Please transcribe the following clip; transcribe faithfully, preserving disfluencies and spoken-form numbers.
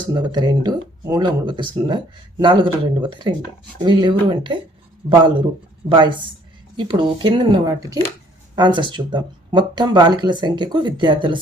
సున్నా పోతే రెండు, మూడులో మూడు పోతే సున్నా, నాలుగులో రెండు పోతే రెండు. వీళ్ళు ఎవరు అంటే బాలురు, బాయ్స్. ఇప్పుడు కింద ఉన్న వాటికి ఆన్సర్స్ చూద్దాం. మొత్తం బాలికల సంఖ్యకు విద్యార్థుల.